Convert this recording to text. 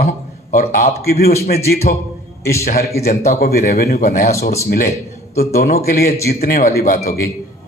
हूं और आपकी भी उसमें जीत हो, इस शहर की जनता को भी रेवेन्यू का नया सोर्स मिले, तो दोनों के लिए जीतने वाली बात होगी।